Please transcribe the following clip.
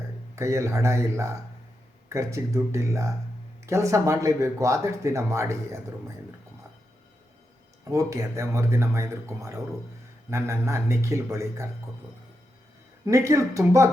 ಕೈಯಲ್ಲಿ ಹಣ ಇಲ್ಲ, ಖರ್ಚಿಗೆ ದುಡ್ಡಿಲ್ಲ, ಕೆಲಸ ಮಾಡಲೇಬೇಕು, ಆದಷ್ಟು ದಿನ ಮಾಡಿ ಅಂದರು ಮಹೇಂದ್ರ ಕುಮಾರ್. ಓಕೆ ಅಂದೆ. ಮರುದಿನ ಮಹೇಂದ್ರ ಕುಮಾರ್ ಅವರು ನನ್ನನ್ನು ನಿಖಿಲ್ ಬಳಿ ಕರ್ಕೊಂಡು ಹೋದರು. ನಿಖಿಲ್ ತುಂಬ.